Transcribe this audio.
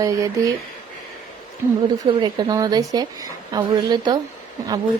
গিয়ে দি আবুর উপরে একটা ননদ আইছে, আবুর লইতো আবুর।